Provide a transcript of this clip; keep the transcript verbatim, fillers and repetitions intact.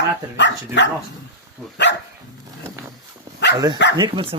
Метр чи дев'яносто. Тут. Але як ми це